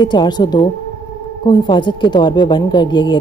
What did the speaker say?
402 को हिफाजत के तौर पर बंद कर दिया गया।